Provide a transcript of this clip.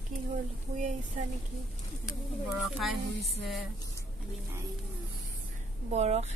কি হ'ল, শুই আহিছা নেকি? বৰষাই শুইছে। বৰষা।